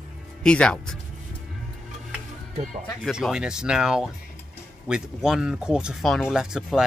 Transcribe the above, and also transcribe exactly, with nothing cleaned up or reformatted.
He's out. Goodbye. You join us now with one quarter final left to play.